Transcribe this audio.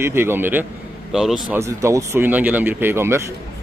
Peygamberi. Daha doğrusu Hazreti Davut soyundan gelen bir peygamber.